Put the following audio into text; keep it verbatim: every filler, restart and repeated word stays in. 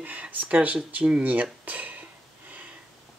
Скажете нет.